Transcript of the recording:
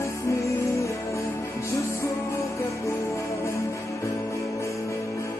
Just.